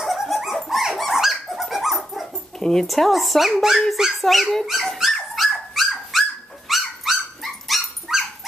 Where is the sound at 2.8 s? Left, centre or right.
Centre.